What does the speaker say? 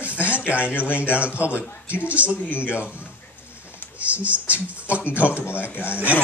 A fat guy and you're laying down in public, people just look at you and go, he's too fucking comfortable, that guy. I don't